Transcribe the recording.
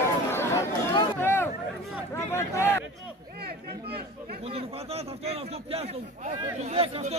Πατάς αυτόν, αυτό πιάστον. Το 10 αυτό.